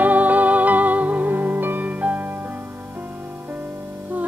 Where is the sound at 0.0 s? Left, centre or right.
Right.